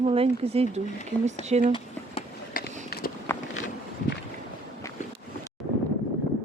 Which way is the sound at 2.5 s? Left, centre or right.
Left.